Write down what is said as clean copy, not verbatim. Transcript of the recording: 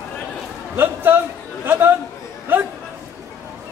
认真，等等，人。